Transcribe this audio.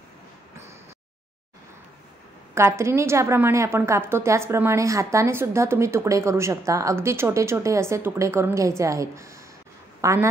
कात्रीने ज्याप्रमाणे आपण कापतो त्याचप्रमाणे हाताने सुद्धा तुम्ही तुकडे करू शकता. अगदी छोटे छोटे असे तुकडे करून घ्यायचे आहेत. पाना.